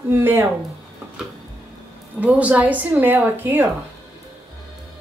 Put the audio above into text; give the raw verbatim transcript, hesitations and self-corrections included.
Mel. Vou usar esse mel aqui, ó.